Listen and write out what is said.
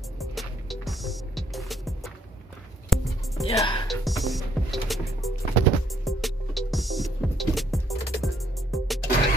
Ya.